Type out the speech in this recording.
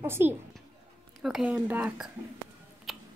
I'll see you. Okay, I'm back.